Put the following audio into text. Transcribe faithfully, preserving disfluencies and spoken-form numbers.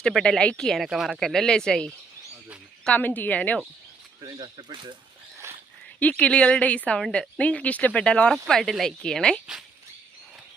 ഇഷ്ടപ്പെട്ട ലൈക്ക് ചെയ്യാനൊക്കെ മറക്കല്ലോ അല്ലേ ചായി? കമൻറ്റ് ചെയ്യാനോ. ഇത്രയും കഷ്ടപ്പെട്ട്. ഈ കിളികളുടെ ഈ സൗണ്ട് നിങ്ങൾക്ക് ഇഷ്ടപ്പെട്ടാൽ ഉറപ്പായിട്ട് ലൈക്ക് ചെയ്യണേ.